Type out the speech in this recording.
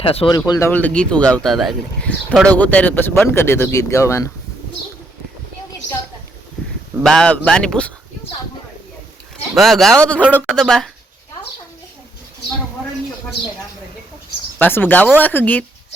Sorry ફૂલતા ફૂલતા ગીતું ગાવતા હતા આગળ. થોડોક ઉતાર્યો પછી બંધ કરી દીધું ગીત ગાવાનું. બા, બાની પૂછો. બા, ગાવો તો થોડુંક તો બા. પાછું ગાવો આખું ગીત.